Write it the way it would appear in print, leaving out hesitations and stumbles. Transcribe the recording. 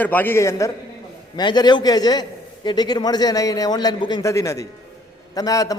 ભાગી ગઈ અંદર. મેનેજર એવું કહે છે કે ટિકિટ મળશે નહીં ને ઓનલાઈન બુકિંગ થતી નથી. તમે આ.